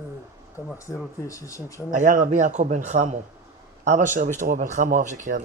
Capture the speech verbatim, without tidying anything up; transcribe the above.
אתה מחזיר אותי שישים שנה. היה רבי יעקב בן חמו, אבא של רבי שלמה בן חמו, רב של קריית.